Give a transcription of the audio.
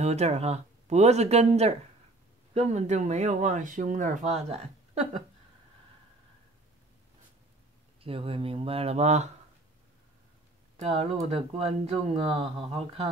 头这儿哈，脖子根这儿，根本就没有往胸那儿发展。这回明白了吧？大陆的观众啊，好好看。